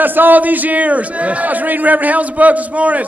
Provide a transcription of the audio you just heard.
Us all these years. I was reading Reverend Helms' book this morning.